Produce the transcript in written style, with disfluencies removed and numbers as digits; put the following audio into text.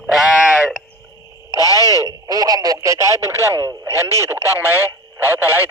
ใช้ภูคำบกจะใช้เป็นเครื่องแฮนดี้ถูกต้องไหมเสาสไลด์